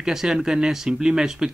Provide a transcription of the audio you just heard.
कैसे अर्न करने हैं, सिंपली मैं इस पर।